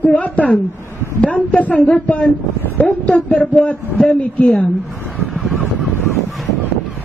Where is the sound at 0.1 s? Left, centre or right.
Centre.